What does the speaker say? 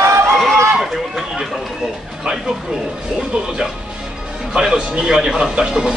この世の全てを手に入れた男、海賊王ゴールド・ロジャー。彼の死に際に放った一言。